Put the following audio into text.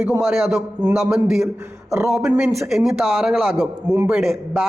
Kumar Yadav, Naman Dheer, Robin mince എന്നീ താരങ്ങളാകും മുംബൈയുടെ.